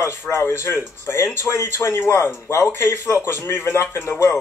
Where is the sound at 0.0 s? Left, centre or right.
Left.